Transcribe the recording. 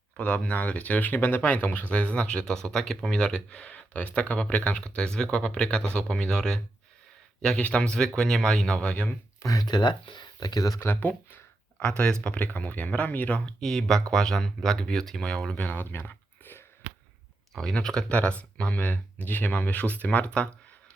Podobne, ale wiecie, już nie będę pamiętał, muszę sobie zaznaczyć, że to są takie pomidory, to jest taka papryka, na przykład to jest zwykła papryka, to są pomidory jakieś tam zwykłe, nie malinowe, wiem. Tyle, takie ze sklepu. A to jest papryka, mówiłem, Ramiro i bakłażan Black Beauty, moja ulubiona odmiana. O, i na przykład teraz dzisiaj mamy 6 marca.